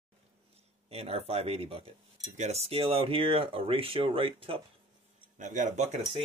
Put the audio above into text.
And our 580 bucket. We've got a scale out here, a ratio right cup, and I've got a bucket of sand.